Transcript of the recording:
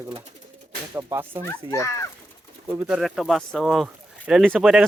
এগুলা একটা বাচ্চা হয়েছে ইয়ার কবিতার একটা বাচ্চা। ও এটা নিচে পড়ে গেছে।